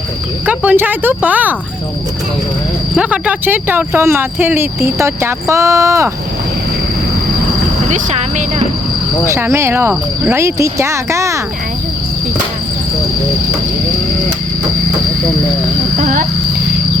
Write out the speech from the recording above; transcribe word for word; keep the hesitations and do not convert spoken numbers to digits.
Có bún trai tú bỏ. Nó có cho chết trâu cho mà thế li tí tao chả bỏ. Đi xả mẹ đó. Xả mẹ lo, lấy tí chả cả.